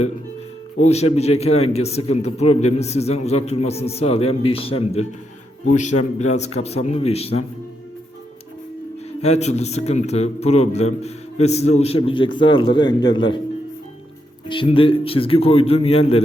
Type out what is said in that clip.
Oluşabilecek herhangi sıkıntı, problemin sizden uzak durmasını sağlayan bir işlemdir. Bu işlem biraz kapsamlı bir işlem. Her türlü sıkıntı, problem ve size oluşabilecek zararları engeller. Şimdi çizgi koyduğum yerlere